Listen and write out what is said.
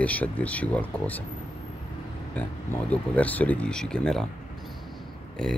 Riesce a dirci qualcosa. Ma dopo verso le 10 chiamerà. E